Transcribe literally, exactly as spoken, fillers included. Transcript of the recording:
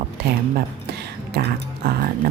แถมแบบ กากน้ำ